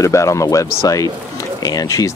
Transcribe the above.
About on the website, and she's